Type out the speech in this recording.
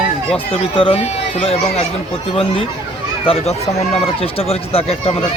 বস্ত্র বিতরণ ছিল এবং একজন প্রতিবন্ধী, তার যৎসামান্য আমরা চেষ্টা করেছি তাকে একটা আমরা।